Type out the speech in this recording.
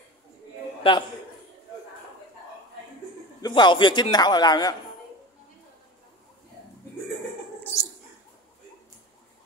Tập. Lúc vào việc trên nào phải làm nhá.